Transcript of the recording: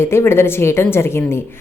అయితే విడుదల చేయటం జరిగింది.